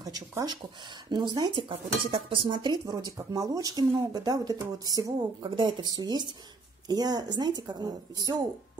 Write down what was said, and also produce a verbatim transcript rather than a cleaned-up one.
Хочу кашку. Но знаете как, вот если так посмотреть, вроде как молочки много, да, вот это вот всего, когда это все есть, я, знаете, как, ну, все.